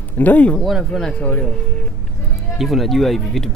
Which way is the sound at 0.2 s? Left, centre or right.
Left.